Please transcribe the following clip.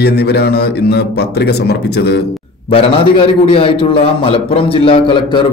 എന്നിവരാണ് ഇന്ന് പത്രിക സമർപ്പിച്ചത്. ഭരണാധികാരി കൂടിയായിട്ടുള്ള മലപ്പുറം ജില്ലാ കളക്ടർ.